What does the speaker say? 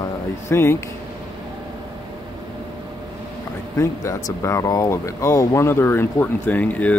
I think that's about all of it. Oh, one other important thing is